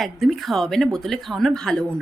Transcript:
একদমই খাওয়াবে না, বোতলে খাওয়ানো ভালোও না।